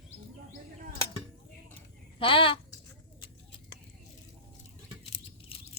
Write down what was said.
হ্যাঁ।